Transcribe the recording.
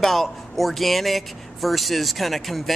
About organic versus kind of conventional.